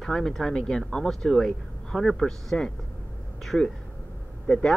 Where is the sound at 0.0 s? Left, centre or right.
Centre.